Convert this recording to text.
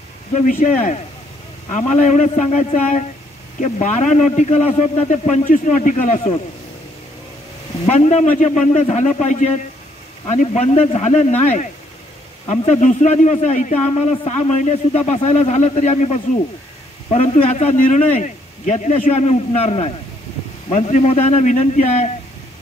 जो विषय आहे, आम्हाला एवढंच सांगायचं आहे की 12 नॉटिकल असोत ना ते 25 नॉटिकल असोत, बंद म्हणजे बंद झालं पाहिजे. आणि बंद झालं नाही, आमचा दुसरा दिवस आहे, इथे आम्हाला 6 महिने सुद्धा बसायला झालं तरी आम्ही बसू, परंतु याचा निर्णय घेतल्याशिवाय आम्ही उठणार नाही. मंत्री महोदयांना विनंती आहे.